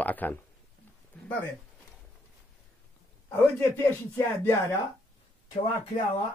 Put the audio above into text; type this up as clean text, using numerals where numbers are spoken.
ئەکان. بەڵێ، ئەوە جێ پێشی تیا دیارە کەوا کراوە.